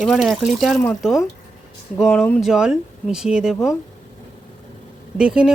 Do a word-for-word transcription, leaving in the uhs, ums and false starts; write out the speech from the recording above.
এবার এক লিটার মতো গরম জল মিশিয়ে দেব। দেখে।